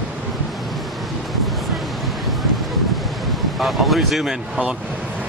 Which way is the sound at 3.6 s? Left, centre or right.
Centre.